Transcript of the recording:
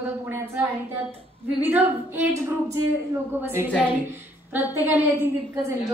होतं पुण्याचं आणि त्यात विविध एज ग्रुपचे लोक बसलेले आणि प्रत्येकाने I think तितकंच एन्जॉय.